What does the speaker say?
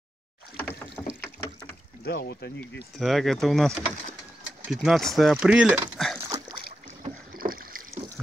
Да, вот они здесь. Так, это у нас 15 апреля.